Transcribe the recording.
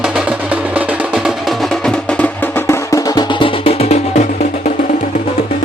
(no speech)